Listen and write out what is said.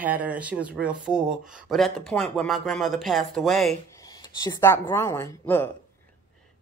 Had her and she was real full. But at the point where my grandmother passed away, she stopped growing. Look.